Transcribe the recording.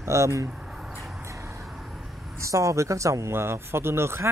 So với các dòng Fortuner khác.